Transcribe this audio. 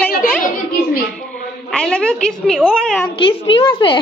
I love you kiss me. O Ram, kiss মিও আছে।